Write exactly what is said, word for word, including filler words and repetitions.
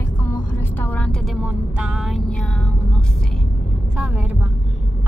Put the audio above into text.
Es como restaurante de montaña o no sé. Saber, va.